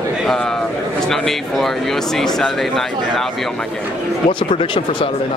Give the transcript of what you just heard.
There's no need for it. You'll see Saturday night that I'll be on my game. What's the prediction for Saturday night?